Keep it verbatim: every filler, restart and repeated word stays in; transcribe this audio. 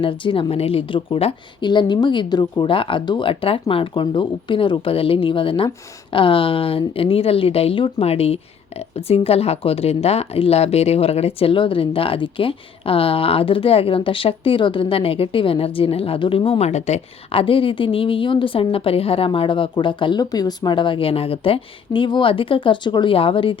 Energy ನಮ್ಮ ಮನೇಲಿದ್ದರೂ ಕೂಡ, ಇಲ್ಲ ನಿಮಗಿದ್ದರೂ ಕೂಡ ಅದು ಅಟ್ರ್ಯಾಕ್ಟ್ ಮಾಡಿಕೊಂಡು ಉಪ್ಪಿನ ರೂಪದಲ್ಲಿ ನೀವು ಅದನ್ನು ನೀರಲ್ಲಿ ಡೈಲ್ಯೂಟ್ ಮಾಡಿ ಸಿಂಕಲ್ಲಿ ಹಾಕೋದ್ರಿಂದ ಇಲ್ಲ ಬೇರೆ ಹೊರಗಡೆ ಚೆಲ್ಲೋದ್ರಿಂದ ಅದಕ್ಕೆ ಅದರದ್ದೇ ಆಗಿರೋಂಥ ಶಕ್ತಿ ಇರೋದ್ರಿಂದ ನೆಗೆಟಿವ್ ಎನರ್ಜಿನೆಲ್ಲ ಅದು ರಿಮೂವ್ ಮಾಡುತ್ತೆ. ಅದೇ ರೀತಿ ನೀವು ಈ ಒಂದು ಸಣ್ಣ ಪರಿಹಾರ ಮಾಡುವಾಗ ಕೂಡ ಕಲ್ಲುಪ್ಪು ಯೂಸ್ ಮಾಡುವಾಗ ಏನಾಗುತ್ತೆ, ನೀವು ಅಧಿಕ ಖರ್ಚುಗಳು ಯಾವ ರೀತಿ.